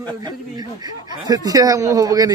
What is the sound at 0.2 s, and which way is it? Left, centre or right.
Speech, centre.